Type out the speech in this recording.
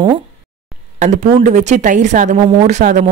அந்த பூண்டு வச்சு தயிர் சாதமோ மோர் சாதமோ.